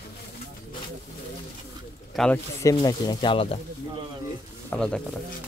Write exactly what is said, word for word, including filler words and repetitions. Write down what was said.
Colour কি same নাকি নাকি আলাদা? আলাদা কালার।